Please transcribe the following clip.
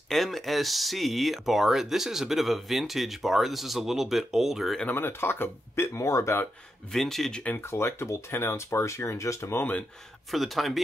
MSC bar. This is a bit of a vintage bar. This is a little bit older, and I'm going to talk a bit more about vintage and collectible 10-ounce bars here in just a moment. For the time being,